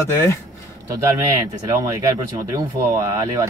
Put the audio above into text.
TV. Totalmente, se lo vamos a dedicar el próximo triunfo a Leva.